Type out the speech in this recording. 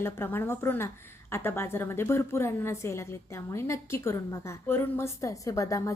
प्रमाण वापरून ना आता बाजारामध्ये भरपूर अननस यायला लागले, त्यामुळे नक्की करून बघा. वरून मस्त असे बदामाचे.